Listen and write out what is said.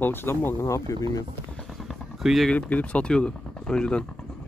Balıkçıdan mı alıyor, ne yapıyor bilmiyorum. Kıyıya gelip gelip satıyordu önceden.